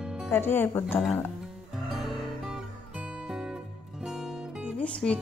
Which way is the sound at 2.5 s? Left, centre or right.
Right.